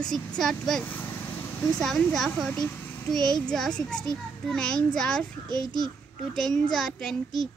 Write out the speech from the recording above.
6 are 12, 2 sevens are 40, 2 eights are 60, 2 nines are 80, 2 tens are 20.